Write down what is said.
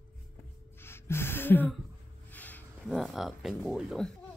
What up, Ngolo?